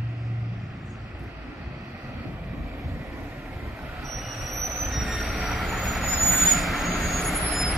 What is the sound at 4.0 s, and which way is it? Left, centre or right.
Vehicle, centre.